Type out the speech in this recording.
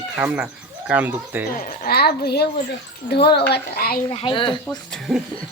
थांब ना, कान दुखतंय. हे धोर वाट आई राहायचं पुस्त.